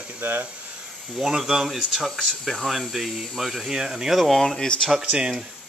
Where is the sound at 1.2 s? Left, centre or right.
Centre.